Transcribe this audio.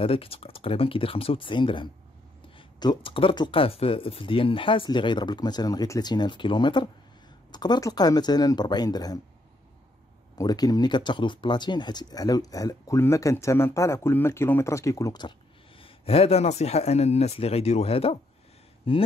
هذا تقريبا كيدير 95 درهم. تقدر تلقاه في ديال النحاس اللي غيضرب لك مثلا غير 30,000 كيلومتر، تقدر تلقاه مثلا ب 40 درهم. ولكن ملي كتاخذو في بلاتين، حيت على كل ما كان الثمن طالع كل ما ال kilométrage كيكون أكثر. هذا نصيحة أنا للناس اللي غيديروا هذا.